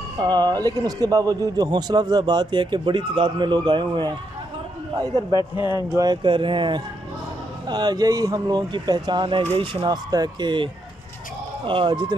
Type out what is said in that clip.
लेकिन उसके बावजूद जो हौसला अफ़ज़ा बात यह है कि बड़ी तादाद में लोग आए हुए हैं, इधर बैठे हैं, एंजॉय कर रहे हैं। यही हम लोगों की पहचान है, यही शनाख्त है कि जितने।